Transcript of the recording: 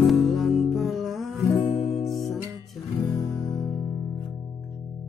Pelan-pelan saja.